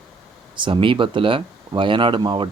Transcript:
சமீபத்தில் வயநாடு மாவட்டம்.